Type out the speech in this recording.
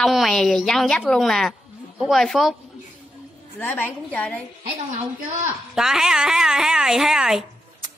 Ông mày văng dách luôn nè. Phúc ơi Phúc. Lại bạn cũng chờ đi. Thấy tao ngầu chưa? Rồi thấy rồi, thấy rồi, thấy rồi, thấy rồi.